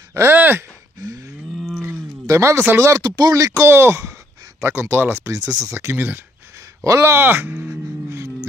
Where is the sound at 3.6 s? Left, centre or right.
Right.